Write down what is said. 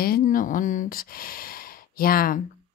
Und ja,